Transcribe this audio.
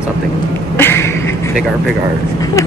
Something. Big R, big R.